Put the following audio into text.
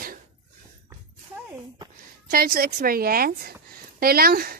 Hi. Charge to experience. Dahil lang.